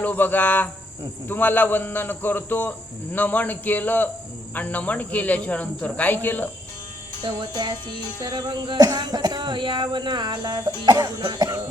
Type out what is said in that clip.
बघा, तुम्हाला वंदन करतो. नमन केलं आणि नमन केल्याच्या नंतर काय केलं? तव त्यासी सरभंग सांगत यावना आला श्री रघुनाथ.